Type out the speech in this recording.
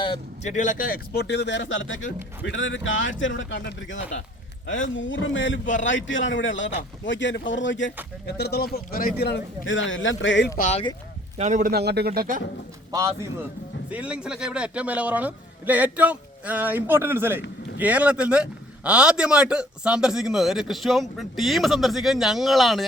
ചെടികളൊക്കെ എക്സ്പോർട്ട് ചെയ്ത് വേറെ സ്ഥലത്തേക്ക് വിടുന്ന ഒരു കാഴ്ചയാണ് ഇവിടെ കണ്ടിട്ടിരിക്കുന്നത് കേട്ടോ. അതായത് 100 മേൽ വെറൈറ്റികളാണ് ഇവിടെ ഉള്ളത് കേട്ടോ. നോക്കിയേ, ഫ്ലവർ നോക്കിയേ, എത്രത്തോളം വെറൈറ്റികളാണ്. ഇതാണ് എല്ലാം ട്രെയിൽ പാകി ഞാൻ ഇവിടുന്ന് അങ്ങോട്ടും ഇങ്ങോട്ടൊക്കെ പാസ് ചെയ്യുന്നത്. സീഡ്ലിങ്സിനൊക്കെ ഇവിടെ ഏറ്റവും വില കുറവാണ്. ഇതിലെ ഏറ്റവും ഇമ്പോർട്ടൻറ്റ് അല്ലേ, കേരളത്തിൽ നിന്ന് ആദ്യമായിട്ട് സന്ദർശിക്കുന്നത് ഒരു കൃഷി ടീം സന്ദർശിക്കുന്നത് ഞങ്ങളാണ്.